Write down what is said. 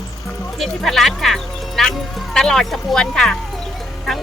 ที่ทิพรัตน์ค่ะนำตลอดขบวนค่ะ ทั้ง